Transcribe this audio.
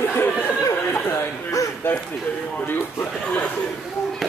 39, 30, 31.